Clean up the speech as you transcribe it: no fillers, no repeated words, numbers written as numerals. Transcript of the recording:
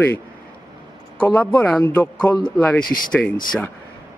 Collaborando con la Resistenza.